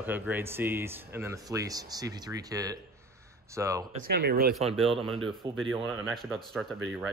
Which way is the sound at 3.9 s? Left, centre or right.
Right.